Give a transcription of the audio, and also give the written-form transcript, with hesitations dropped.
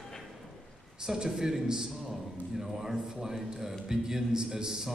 Such a fitting song, you know, our flight begins as song.